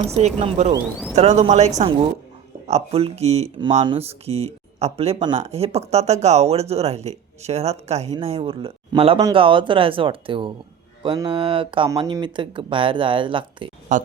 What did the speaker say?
माणसं एक नंबर हो. तर तुम्हाला एक सांगू, आपुलकी, माणुसकी, आपलेपणा हे फक्त आता गावाकडेच राहिले, शहरात काही नाही उरलं. मला पण गावात राहायचं वाटतंय हो, पण कामानिमित्त बाहेर जायला लागते.